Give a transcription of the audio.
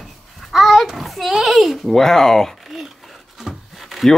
I see. Wow. You